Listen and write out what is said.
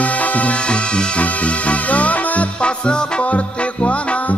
Yo me paseo por Tijuana.